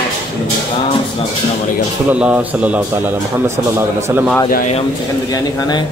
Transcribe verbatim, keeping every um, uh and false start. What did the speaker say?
रसूलुल्लाह सल्लल्लाहु अलैहि वसल्लम। आज आए हम चिकन बिरयानी खाने।